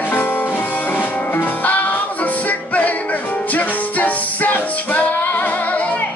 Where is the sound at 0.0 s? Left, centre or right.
Left.